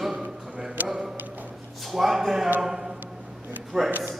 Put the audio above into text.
Up, come back up, squat down, and press.